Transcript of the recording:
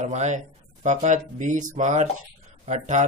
फरमाएँ। फ़क़त 20 मार्च 18।